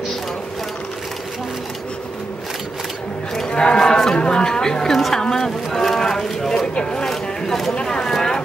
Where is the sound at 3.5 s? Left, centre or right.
Left.